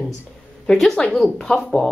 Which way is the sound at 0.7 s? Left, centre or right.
Centre.